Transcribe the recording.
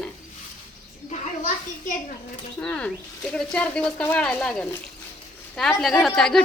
हां, तिकडे 4 दिवस का वाळायला लागना काय आपल्या घरात काय.